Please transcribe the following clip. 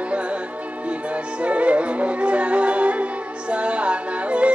Dina soca sanaos.